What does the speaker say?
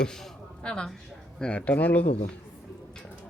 ആണോ? എട്ടെണ്ണമുള്ളൂ തോന്നുന്നു.